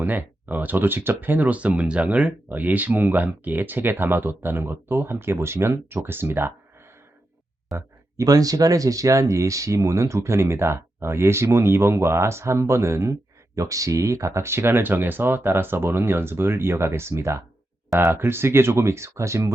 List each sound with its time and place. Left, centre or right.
0.0 s speech: right
8.1 s speech: right
13.6 s speech: right